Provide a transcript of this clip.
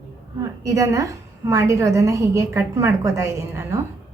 ಇದನ್ನು ಮಾಡಿರೋದನ್ನು ಹೀಗೆ ಕಟ್ ಮಾಡ್ಕೋತಾ ಇದ್ದೀನಿ ನಾನು.